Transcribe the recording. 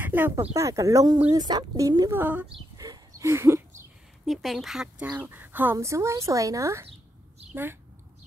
แล้วป้าป้าก็ลงมือสับดินนี่ผ่อ นี่แปลงผักเจ้า หอมสวยๆ เนาะ นะ